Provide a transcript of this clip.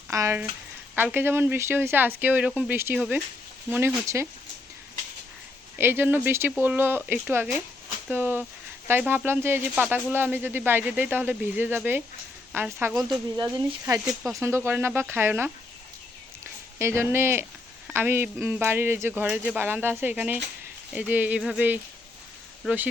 আর কালকে যেমন বৃষ্টি হয়েছে, আজকেও এরকম বৃষ্টি হবে মনে হচ্ছে। এই জন্য বৃষ্টি পড়লো একটু আগে। তো তাই ভাবলাম যে এই যে পাতাগুলো আমি যদি বাইরে দেই তাহলে ভিজে যাবে, আর ছাগল তো ভেজা জিনিস খাইতে পছন্দ করে না বা খায়ও না। এই জন্যে আমি বাড়ির এই যে ঘরের যে বারান্দা আছে এখানে এই যে এইভাবেই রশি।